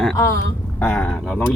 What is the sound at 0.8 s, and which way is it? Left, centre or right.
Speech, centre.